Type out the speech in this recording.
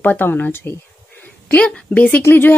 पता होना चाहिए। क्लियर? बेसिकली जो है।